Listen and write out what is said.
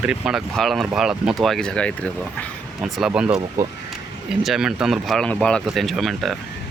Trip ಮಾಡಕ್ಕೆ ಭಾಳ ಅಂದ್ರೆ ಭಾಳ ಅದ್ಭುತವಾಗಿ ಜಾಗ ಐತ್ರಿ ಅದು. ಒಂದ್ಸಲ ಬಂದು ಹೋಗ್ಬೇಕು. ಎಂಜಾಯ್ಮೆಂಟ್ ಅಂದ್ರೆ ಭಾಳ ಅಂದ್ರೆ ಭಾಳ ಆಗ್ತೈತೆ ಎಂಜಾಯ್ಮೆಂಟ್.